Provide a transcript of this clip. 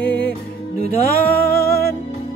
Nous donne.